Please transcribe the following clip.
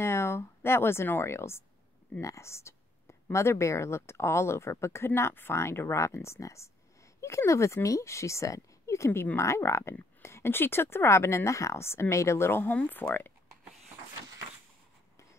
No, that was an oriole's nest. Mother Bear looked all over, but could not find a robin's nest. "You can live with me," she said. "You can be my robin." And she took the robin in the house and made a little home for it.